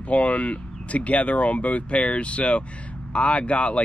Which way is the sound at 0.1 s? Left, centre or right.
Left.